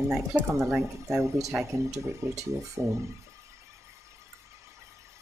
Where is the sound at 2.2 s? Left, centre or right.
Right.